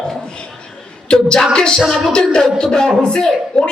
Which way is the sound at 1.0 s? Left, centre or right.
Left.